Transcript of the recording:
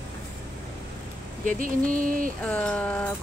Jadi ini.